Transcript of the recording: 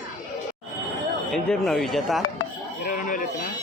ఏం చెప్పినావు ఈ జత? 22,000 చెప్తున్నా.